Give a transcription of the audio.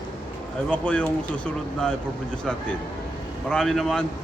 Ewan ko yung susunod na ipoproduce natin. Marami naman.